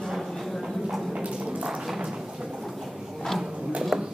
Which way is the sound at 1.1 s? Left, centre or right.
Right.